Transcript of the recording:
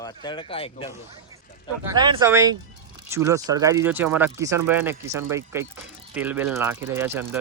તડકા એકદમ. ફ્રેન્ડ્સ, અમે ચૂલો સળગાવી દીધો છે અમારા કિશનભાઈ, અને કિશનભાઈ કંઈક તેલ બેલ નાખી રહ્યા છે અંદર.